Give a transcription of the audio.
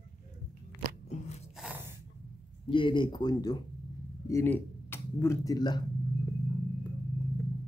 የኔ ቆንጆ፣ የኔ ቡርትላ።